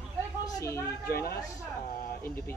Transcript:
Si Jonas, individual.